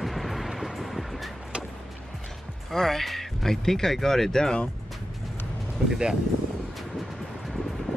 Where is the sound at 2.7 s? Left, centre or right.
Centre.